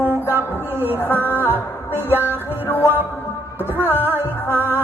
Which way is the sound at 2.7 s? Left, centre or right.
Left.